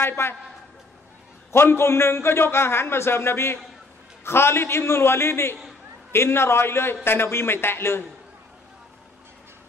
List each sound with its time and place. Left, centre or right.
0.0 s a woman's voice: left
1.5 s a man's voice: left